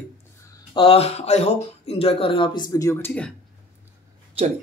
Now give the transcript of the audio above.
I hope enjoy कर रहे हैं आप इस वीडियो को, ठीक है। चलिए।